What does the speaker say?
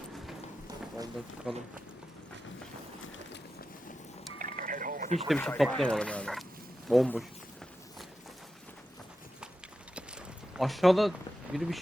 Solda çıkalım. Hiç de bir şey toplayamadım yani. Bomboş. Aşağıda biri bir